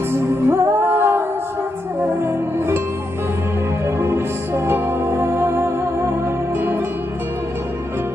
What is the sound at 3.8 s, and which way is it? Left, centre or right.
Music, right.